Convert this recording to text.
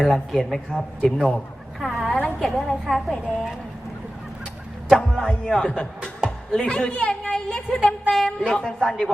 รังเกียจไหมครับ จิ๋มโหนก ค่ะรังเกียจเรื่องอะไรคะก๋วยแดง จังไรอ่ะ เรียกชื่อ ให้เกียรติไงเรียกชื่อเต็มเต็ม เรียกสั้นๆดีกว่า